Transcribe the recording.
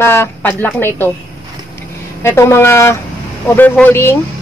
Padlock na ito. Itong mga overhauling.